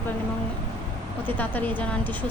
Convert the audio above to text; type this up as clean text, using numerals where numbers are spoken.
করেন এবং অতি তাড়াতাড়ি যেন আন্টি সুস্থ।